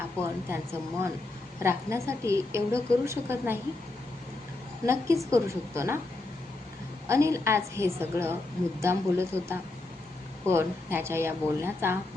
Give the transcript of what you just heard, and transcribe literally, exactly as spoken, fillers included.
आपण त्यांचं मन राखण्यासाठी एवढं करू शकत नाही? नक्कीच करू शकतो ना? अनिल आज हे सगळं मुद्दाम बोलत होता, पण त्याच्या या बोलण्याचा.